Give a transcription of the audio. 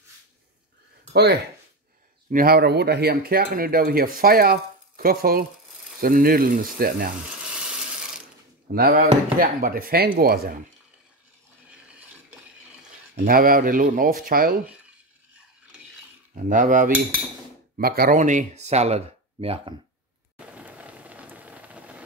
Okay. Nu hab wie daut Wota hia aum Koaken. Nu doo wie hia vea Kuffel soone Nudlen dit nenn. Un dan woa wie dee koaken, bat dee fein goa sent. Un dan woa wie dee loten aufkjeelen. Un dan woa wie Macaroni Salad moaken.